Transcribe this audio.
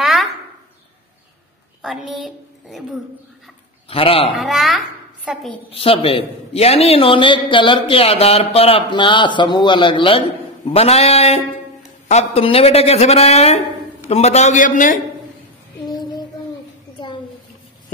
और हरा, हरा, सफेद। सफेद। यानी इन्होंने कलर के आधार पर अपना समूह अलग अलग बनाया है। अब तुमने बेटा कैसे बनाया है, तुम बताओगे अपने? नीले को।